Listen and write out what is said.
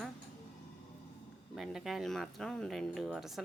బెండకాయలు మాత్రం 2 వరుసలు.